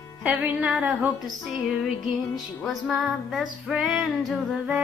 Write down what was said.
Every night I hope to see her again. She was my best friend till the very